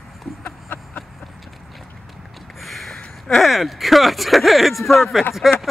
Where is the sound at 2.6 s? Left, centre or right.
Centre.